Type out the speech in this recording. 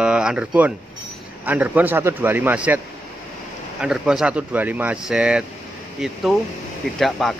Underbone 125Z. Underbone 125Z itu tidak pakai.